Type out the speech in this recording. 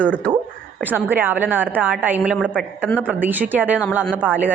തീർത്തു. പക്ഷെ നമുക്ക് രാവിലെ നേരത്തെ ആ ടൈമിൽ നമ്മൾ പെട്ടെന്ന് പ്രതീക്ഷിക്കാതെ നമ്മൾ അന്ന് പാല്.